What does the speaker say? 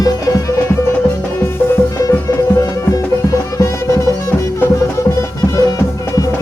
(no speech)